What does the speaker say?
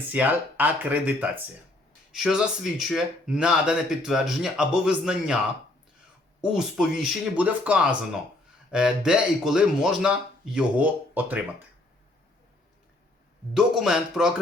Акредитація, що засвідчує надане підтвердження або визнання. У сповіщенні буде вказано, де і коли можна його отримати. Документ про